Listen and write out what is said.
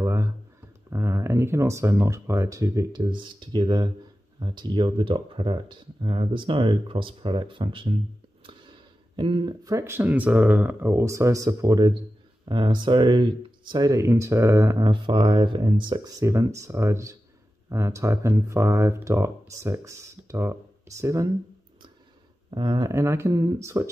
And you can also multiply two vectors together to yield the dot product. There's no cross product function. And fractions are also supported. So say to enter 5 and 6 sevenths, I'd type in 5.6.7. And I can switch